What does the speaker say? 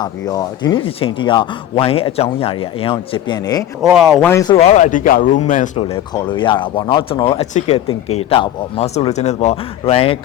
ပြီးတော့ဒီနေ့ဒီချိန်ထိကဝိုင်ရဲ့အကြောင်းအရာတွေကအရမ်းကျယ်ပြန့်နေဟိုဝိုင်ဆိုတော့အဓိက romance လို့လည်းခေါ်လို့ရတာပေါ့နော်ကျွန်တော်တို့အချစ်ကသင်္ကေတပေါ့မဆိုလိုချင်တဲ့သဘော Ryan။